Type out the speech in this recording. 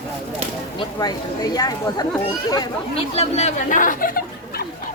หมดไว้ตั้งแต่ย้ายบ่ทันโอเคเนาะ มิดเริ่มแล้วนะ